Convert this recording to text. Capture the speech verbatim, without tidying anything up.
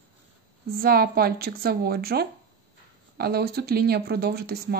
За пальчик заводжу, але ось тут лінія продовжитись має.